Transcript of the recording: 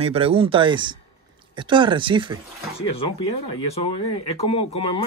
Mi pregunta es, ¿esto es arrecife? Sí, eso son piedras y eso es como en